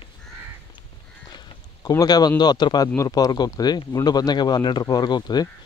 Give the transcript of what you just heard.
ಕುಂಬಳಕಾಯಿ ಬಂದು 10 ರೂಪಾಯಿ 13 ರೂಪಾಯಿವರೆಗೂ ಹೋಗ್ತದೆ. ಗುಂಡು ಬದನೆಕಾಯಿ ಬಂದು 12 ರೂಪಾಯಿವರೆಗೂ ಹೋಗ್ತದೆ.